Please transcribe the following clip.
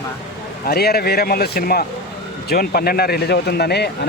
Harihara Veeramallu cinema June 12న release అవుతుందని.